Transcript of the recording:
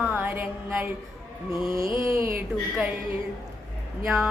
മേടുകൾ.